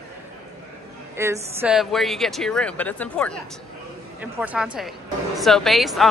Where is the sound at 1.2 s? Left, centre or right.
Centre.